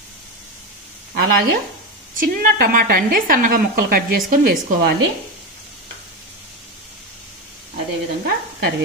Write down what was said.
అలాగే చిన్న టమాటా అండి, సన్నగా ముక్కలు కట్ చేసుకొని వేసుకోవాలి. అదేవిధంగా కరివేపాకు.